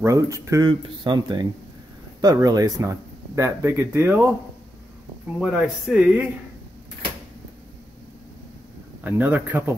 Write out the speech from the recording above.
Roach poop, something. But really, it's not that big a deal from what I see. Another cup of